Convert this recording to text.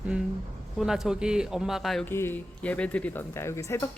보나 저기 엄마가 여기 예배 드리던데 여기 새벽.